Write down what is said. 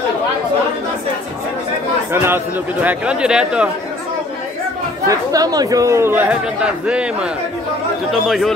Canal Sinuca do Recanto direto, ó. Setor Monjolo, é Recanto das Emas. Setor Monjolo.